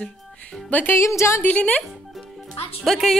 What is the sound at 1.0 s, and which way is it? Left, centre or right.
Speech, left.